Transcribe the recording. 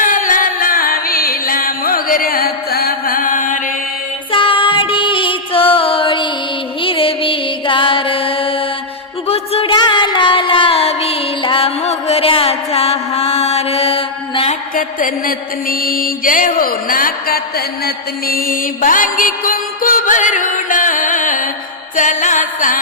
लाविला मोगऱ्याचा हार. साडी चोळी हिरवीगार, बुचुड्याला लाविला मोगऱ्याचा हार. नाकात नतनी, जय हो, नाकात नतनी, भांगी कुंकू भरून चला.